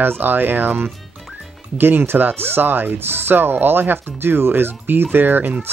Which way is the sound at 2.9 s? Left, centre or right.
Right.